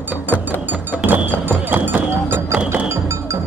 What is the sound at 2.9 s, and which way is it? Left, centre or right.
Music, right.